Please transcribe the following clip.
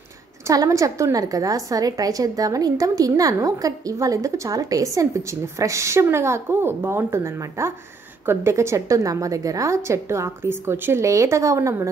చాలామంది చెప్తున్నారు కదా, సరే ట్రై చేద్దామని ఇంతమంది తిన్నాను, కానీ ఇవాళ ఎందుకు చాలా టేస్ట్ అనిపించింది. ఫ్రెష్ మునగాకు బాగుంటుందన్నమాట. కొద్దిగా చెట్టు ఉంది అమ్మ దగ్గర, చెట్టు ఆకు తీసుకొచ్చి లేతగా ఉన్న.